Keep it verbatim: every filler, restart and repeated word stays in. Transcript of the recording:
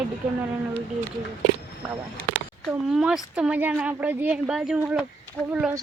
કેમેરાનો વિડીયો જોજો. બાય. તો મસ્ત મજાના આપણે જે બાજુમાં ઓલો કોબલો.